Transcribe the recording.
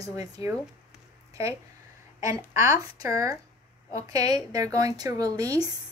With you, okay? And after, okay, they're going to release.